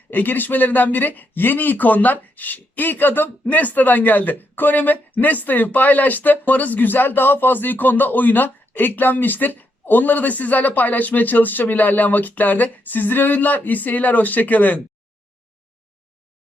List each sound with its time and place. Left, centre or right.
0.1 s speech: left